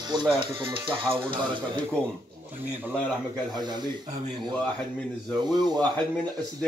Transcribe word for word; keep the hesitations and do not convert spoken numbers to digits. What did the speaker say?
والله يعطيكم الصحة والبركة فيكم. امين. الله يرحمك يا الحاج علي. امين. واحد من الزاوي وواحد من أسد.